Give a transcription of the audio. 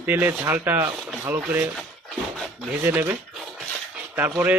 তেলে ঝালটা ভালো করে ভেজে নেবে। তারপরে।